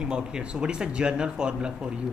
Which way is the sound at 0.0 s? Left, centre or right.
Centre.